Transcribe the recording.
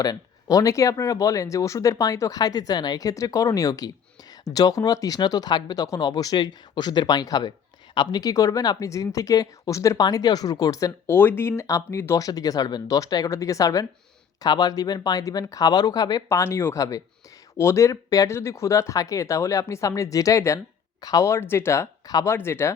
করেন। অনেকে আপনারা বলেন যে ওষুধের পানি তো খাইতে চায় না, এক্ষেত্রে করণীয় কি? যখন ওরা তৃষ্ণার্ত থাকবে তখন অবশ্যই ওষুধের পানি খাবে। আপনি কি করবেন, আপনি যেদিন থেকে ওষুধের পানি দেওয়া শুরু করছেন ওই দিন আপনি 10টার দিকে ছাড়বেন, 10টা 11টার দিকে ছাড়বেন, খাবার দিবেন, পানি দিবেন, খাবারও খাবে, পানিও খাবে। ওদের পেটে যদি ক্ষুধা থাকে তাহলে আপনি সামনে যেটাই দেন, খাওয়ার যেটা, খাবার যেটা।